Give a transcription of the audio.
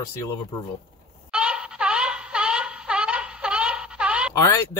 Seal of approval. All right,